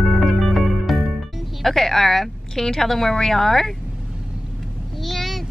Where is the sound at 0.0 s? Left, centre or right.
Centre.